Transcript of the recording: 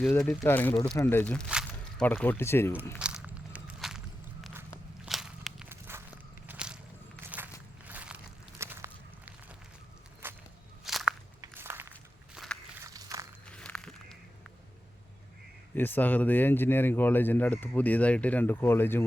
20 അടി tarring road ഫ്രണ്ടേജും വടക്കോട്ട് ചെരിവും. ഈ സഹൃദയ എഞ്ചിനീയറിംഗ് കോളേജിന്റെ അടുത്ത് പുതിയതായിട്ട് രണ്ട് കോളേജും.